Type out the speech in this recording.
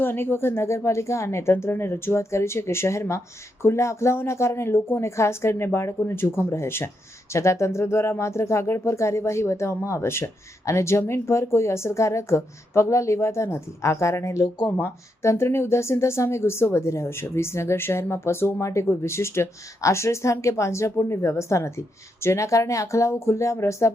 અનેક વખત નગરપાલિકા અને તંત્રને રજૂઆત કરી છે કે શહેરમાં ખુલ્લા આખલાઓના કારણે લોકો અને ખાસ કરીને બાળકોને જોખમ રહે છે. છતાં તંત્ર દ્વારા માત્ર કાગળ પર કાર્યવાહી બતાવવામાં આવે છે અને જમીન પર કોઈ અસરકારક પગલાં લેવાતા નથી. આ કારણે લોકોમાં તંત્રની ઉદાસીનતા સામે ગુસ્સો વધી રહ્યો છે. વિસનગર શહેરમાં પશુઓ માટે કોઈ વિશિષ્ટ આશ્રયસ્થાન કે પાંજરાપોળની વ્યવસ્થા નથી, જેના કારણે આખલાઓ ખુલ્લેઆમ રસ્તા